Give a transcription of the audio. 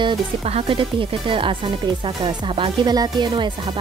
25කට 30කට ආසන්න පිරිසක් සහභාගී වෙලා තියෙනවා. ඒ සහභාගී